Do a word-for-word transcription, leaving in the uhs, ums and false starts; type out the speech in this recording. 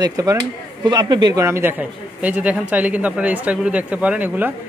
দেখতে পারেন, খুব আপনি বের করেন, আমি দেখাই। এই যে দেখেন, চাইলে কিন্তু আপনারা এই স্টাইলগুলো দেখতে পারেন এগুলা।